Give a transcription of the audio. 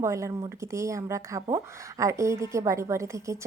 Broiler মুরগি দিয়েই আমরা খাবো। আর এই দিকে বাড়ি বাড়ি থেকে।